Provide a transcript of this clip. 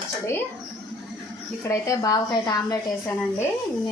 పచ్చడి. ఇక్కడైతే బావకైతే ఆమ్లెట్ వేసానండి.